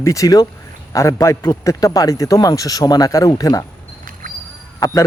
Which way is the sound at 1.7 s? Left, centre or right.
Left.